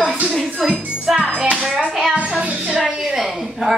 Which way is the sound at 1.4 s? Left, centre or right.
Right.